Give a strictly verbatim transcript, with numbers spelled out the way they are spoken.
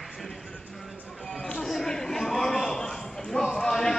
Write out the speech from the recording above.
Jimmy gonna turn into God.